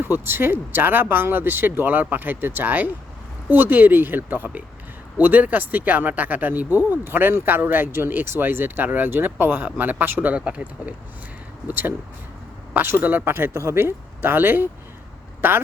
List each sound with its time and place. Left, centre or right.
0.0 s speech: right
13.0 s speech: right